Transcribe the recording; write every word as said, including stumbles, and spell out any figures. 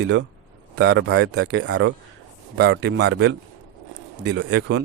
দিল। তার ভাই তাকে আরও বারোটি মার্বেল দিল। এখন।